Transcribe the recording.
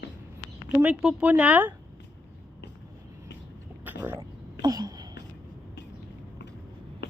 You make pupo na?